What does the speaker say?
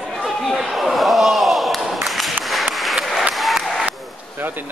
Se otin.